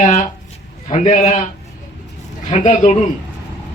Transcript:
खांद्याला खांदा जोडून.